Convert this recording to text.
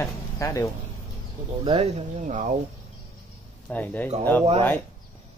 Khá đều. Có bộ đế không có ngộ. Đây để cổ quá.